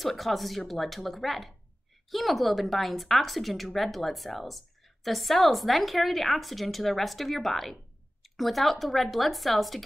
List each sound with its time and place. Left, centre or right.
0.0 s a woman's voice: centre